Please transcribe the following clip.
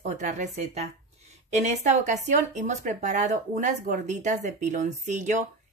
Otra receta. En esta ocasión hemos preparado unas gorditas de piloncillo.